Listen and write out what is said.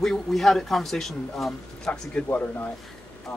We had a conversation, Toxic Goodwater and I,